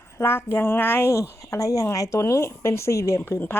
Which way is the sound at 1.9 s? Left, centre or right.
Left.